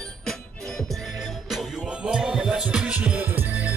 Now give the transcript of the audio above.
Oh, you want more? Well, that's appreciated.